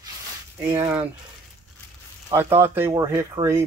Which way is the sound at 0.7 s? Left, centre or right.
Centre.